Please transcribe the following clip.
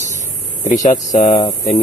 3 shots sa 10.